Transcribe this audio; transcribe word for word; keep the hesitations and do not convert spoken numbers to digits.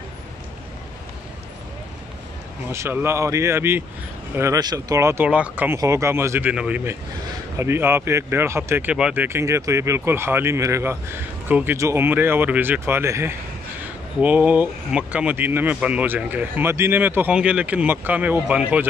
माशाअल्लाह। और ये अभी रश थोड़ा थोड़ा कम होगा मस्जिद नबी में। अभी आप एक डेढ़ हफ्ते के बाद देखेंगे तो ये बिल्कुल खाली मिलेगा, क्योंकि जो उम्रे और विज़िट वाले हैं वो मक्का मदीने में बंद हो जाएंगे। मदीने में तो होंगे लेकिन मक्का में वो बंद हो जाएंगे।